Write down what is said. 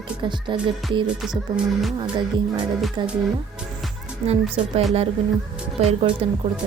ಕಷ್ಟ, ಗಟ್ಟಿ ಇರುತ್ತೆ ಸ್ವಲ್ಪ ಮಣ್ಣು, ಹಾಗಾಗಿ ಮಾಡೋದಕ್ಕಾಗಲಿಲ್ಲ. ನಾನು ಸ್ವಲ್ಪ ಎಲ್ಲರಿಗೂ ಪೈರುಗಳು ತಂದು ಕೊಡ್ತಾ.